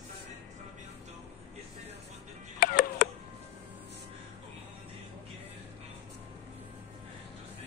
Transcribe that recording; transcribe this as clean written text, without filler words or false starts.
(no speech)